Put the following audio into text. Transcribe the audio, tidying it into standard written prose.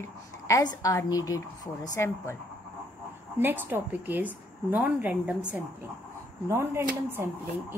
As are needed for a sample. Next topic is non-random sampling. Non-random sampling.